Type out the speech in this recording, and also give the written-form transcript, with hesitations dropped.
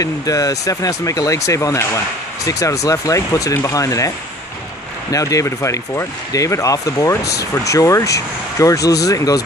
And Stefan has to make a leg save on that one. Sticks out his left leg, puts it in behind the net. Now David fighting for it. David off the boards for George. George loses it and goes